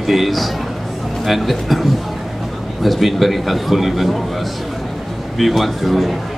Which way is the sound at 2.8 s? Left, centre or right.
Centre.